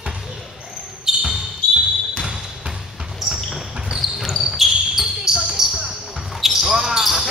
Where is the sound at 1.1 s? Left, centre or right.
Centre.